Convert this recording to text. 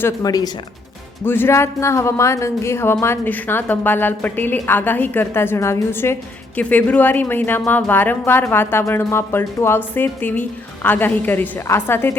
બચત મળી છે. ગુજરાતના હવામાન અંગે હવામાન નિષ્ણાત અંબાલાલ પટેલે આગાહી કરતા જણાવ્યું છે કે ફેબ્રુઆરી મહિનામાં વારંવાર વાતાવરણમાં પલટો આવશે તેવી આગાહી કરી છે. આ સાથે.